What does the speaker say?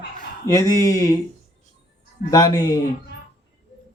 ఏది దాని.